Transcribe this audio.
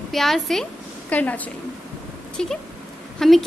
प्यार से करना चाहिए, ठीक है। हमें।